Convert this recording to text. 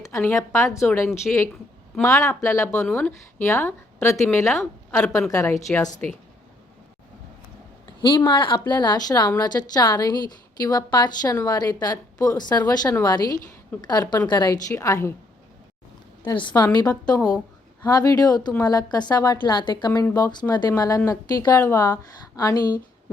आणि ह्या 5 जोड्यांची एक माळ आपल्याला बनवून या प्रतिमेला अर्पण करायची असते. ही माळ आपल्याला श्रावणाच्या चारही किंवा 5 शनिवार येतात, सर्व शनिवारी अर्पण करायची आहे. तर स्वामी भक्त हो, हा व्हिडिओ तुम्हाला कसा वाटला ते कमेंट बॉक्समध्ये मला नक्की कळवा आणि.